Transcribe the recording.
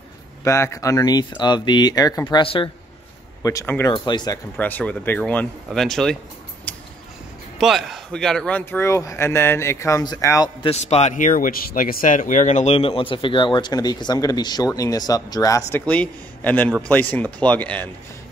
Back underneath of the air compressor, which I'm gonna replace that compressor with a bigger one eventually. But we got it run through, and then it comes out this spot here, which, like I said, we are gonna loom it once I figure out where it's gonna be, because I'm gonna be shortening this up drastically and then replacing the plug end.